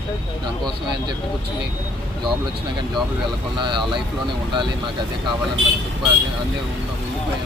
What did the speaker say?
దానికోసమే అని చెప్పి కూర్చుని జాబ్లు వచ్చినా కానీ జాబ్లు వెళ్లకుండా ఆ లైఫ్లోనే ఉండాలి, నాకు అదే కావాలని చెప్పి అదే అన్నీ ఉండిపోయాను.